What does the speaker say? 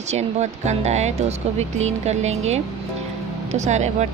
Kitchen बहुत गंदा है तो उसको भी क्लीन कर लेंगे। तो सारे बर्तन।